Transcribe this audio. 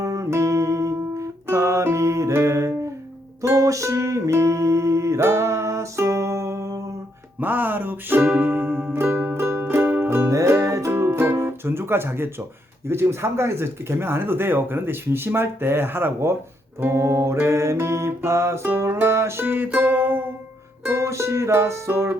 미, 파, 미, 레, 도, 시, 미, 라, 솔. 말없이 건네주고 전주까지 하겠죠. 이거 지금 3강에서 개명 안 해도 돼요. 그런데 심심할 때 하라고. 도레미파솔라시도 도시라솔.